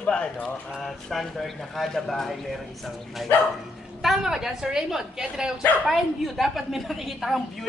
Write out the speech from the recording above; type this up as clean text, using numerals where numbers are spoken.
Ba ano, standard na kada bahay meron isang pine tree? Tama ka dyan, Sir Raymond. Kaya tinawag siya Pine View. Dapat may makikita kang view.